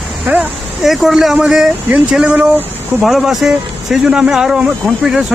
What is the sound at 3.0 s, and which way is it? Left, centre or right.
Speech, centre.